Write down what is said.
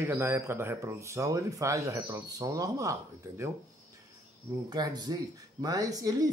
Na época da reprodução, ele faz a reprodução normal, entendeu? Não quer dizer isso. Mas ele